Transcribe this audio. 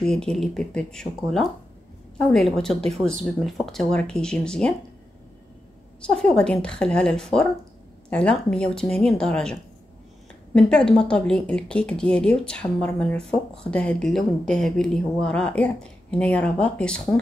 شوية ديال les pépites chocolat، اولا الا بغيتو تضيفوا الزبيب من الفوق حتى هو راه كيجي مزيان. صافي، وغادي ندخلها للفرن على 180 درجه. من بعد ما طاب لي الكيك ديالي وتحمر من الفوق وخدا هذا اللون الذهبي اللي هو رائع. هنايا راه باقي سخون.